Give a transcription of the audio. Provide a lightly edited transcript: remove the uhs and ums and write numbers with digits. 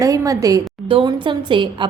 कढईमध्ये 2 चमचे.